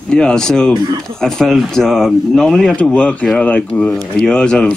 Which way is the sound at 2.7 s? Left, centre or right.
Left.